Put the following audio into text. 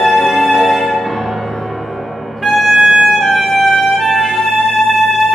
(no speech)